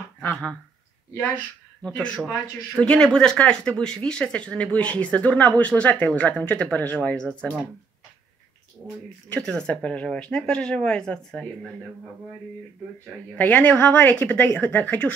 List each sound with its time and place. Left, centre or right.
1.8 s speech: centre
9.3 s speech: centre
13.4 s a woman's voice: centre